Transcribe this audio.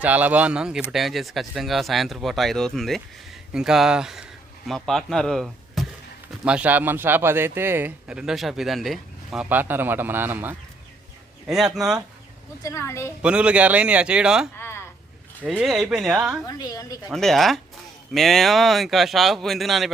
చాలా బాగున్నాం. ఇప్పుడు టైం చేసి ఖచ్చితంగా సాయంత్రం పూట 5 అవుతుంది. ఇంకా మా పార్ట్నరు మన షాప్ అదైతే రెండో షాప్ ఇదండి. మా పార్ట్నర్ అన్నమాట మా నాన్నమ్మ. ఏం చేస్తున్నావు? పునుగులు గారెలైనయా చేయడం? అయ్యి అయిపోయినాయా? ఉండయా? మేమేమో ఇంకా షాప్ ఎందుకు నాన్న.